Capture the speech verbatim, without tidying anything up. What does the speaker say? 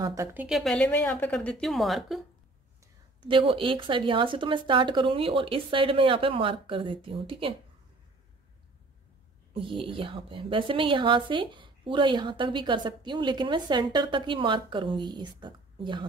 यहाँ तक, ठीक है। पहले मैं यहाँ पे कर देती हूँ मार्क। देखो एक साइड यहाँ से तो मैं स्टार्ट करूंगी और इस साइड मैं यहाँ पे मार्क कर देती हूँ, ठीक है। ये यहाँ पे वैसे मैं यहाँ से पूरा यहाँ तक भी कर सकती हूँ, लेकिन मैं सेंटर तक ही मार्क करूंगी, इस तक, यहाँ।